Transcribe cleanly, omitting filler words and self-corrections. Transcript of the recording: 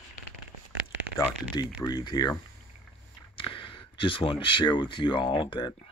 Dr. Deep Breathe here. Just wanted to share with you all that